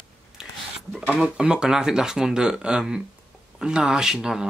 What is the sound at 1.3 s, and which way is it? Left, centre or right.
Speech, centre.